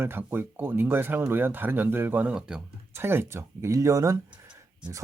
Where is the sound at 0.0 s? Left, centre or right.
Right.